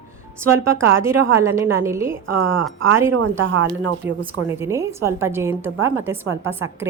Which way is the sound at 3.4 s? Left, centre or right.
Right.